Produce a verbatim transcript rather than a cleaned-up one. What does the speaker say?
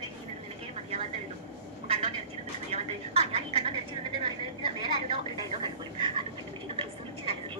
നിനക്കേ മതിയാവാത്തുള്ളൂ, കണ്ടോണ്ട് ഇറച്ചി തിന്നിട്ട് മതിയാവാത്തത്. ആ ഞാൻ ഈ കണ്ടോണ്ട് ഇറച്ചി തിന്നിട്ട് എന്ന് പറയുന്നത് ഇത് വേറെ ആരുടെ ഒരു ഡയലോഗാണ് പോലും. അത് കണ്ടുപിടിച്ച് ഇതൊക്കെ റിസർച്ച്.